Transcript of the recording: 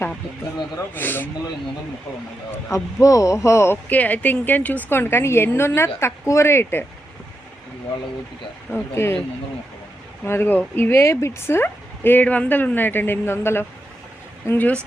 దగ్గర దగ్గర ఒక 700, 800 ముక్కలు ఉన్నాయి కావాలి. అబ్బో, ఓహో, ఓకే. అయితే ఇంకేం చూసుకోండి, కానీ ఎన్నున్నా తక్కువ రేట్. ఇది వాళ్ళ ఓపిక. 700, 800 ముక్కలు ఉన్నాయి. అదిగో, ఇవే బిట్స్ 700 ఉన్నాయటండి, 800. ఇంక చూసుకో.